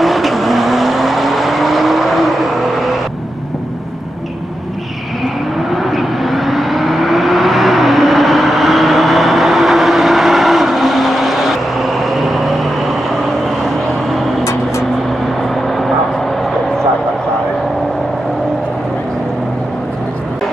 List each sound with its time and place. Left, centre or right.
0.0 s vehicle: centre
5.8 s vehicle: centre
14.4 s vehicle: left